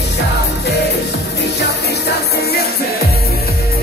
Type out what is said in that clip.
Ich hab dich tanzen gesehen.